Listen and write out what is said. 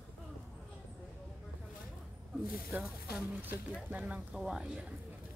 Dito kami sa gitna ng kawayan.